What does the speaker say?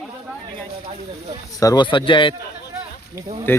सर्व सज्ज आहेत. ते.